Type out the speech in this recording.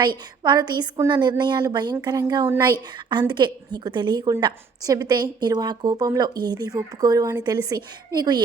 వారు తీసుకున్న నిర్ణయాలు భయంకరంగా ఉన్నాయి. అందుకే మీకు తెలియకుండా చెబితే మీరు ఆ కోపంలో ఏది ఒప్పుకోరు అని తెలిసి మీకు.